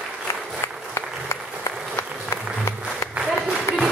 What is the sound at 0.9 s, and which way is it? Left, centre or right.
Applause, left.